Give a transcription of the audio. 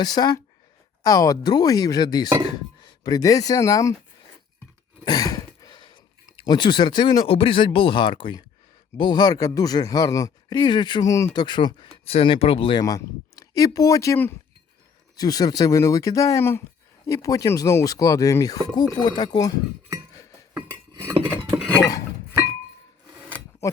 Колеса. А от другий вже диск прийдеться нам оцю серцевину обрізати болгаркою. Болгарка дуже гарно ріже чугун, так що це не проблема. І потім цю серцевину викидаємо, і потім знову складуємо їх в купу отако. О.